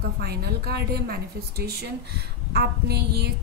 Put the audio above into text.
का final card है manifestation. आपने ये